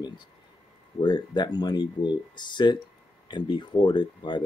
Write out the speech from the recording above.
Where that money will sit and be hoarded by the